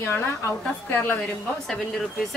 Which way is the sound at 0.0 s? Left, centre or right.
Left.